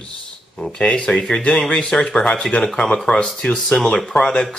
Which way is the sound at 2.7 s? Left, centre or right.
Centre.